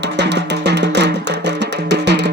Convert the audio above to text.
(no speech)